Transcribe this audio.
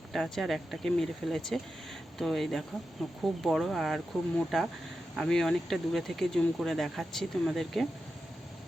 একটা আছে আর একটাকে মেরে ফেলেছে। তো এই দেখো, খুব বড় আর খুব মোটা। আমি অনেকটা দূরে থেকে জুম করে দেখাচ্ছি তোমাদেরকে।